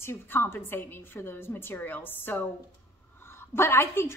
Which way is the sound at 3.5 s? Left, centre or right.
Left.